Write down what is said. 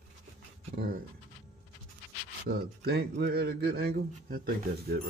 All right. So I think we're at a good angle. I think that's good.